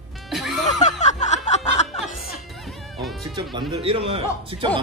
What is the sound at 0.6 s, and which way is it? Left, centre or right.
Music, left.